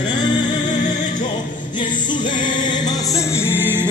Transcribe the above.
Derecho y en su lema ser libre.